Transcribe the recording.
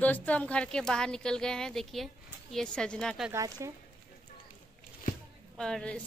दोस्तों हम घर के बाहर निकल गए हैं। देखिए ये सजना का गाछ है और।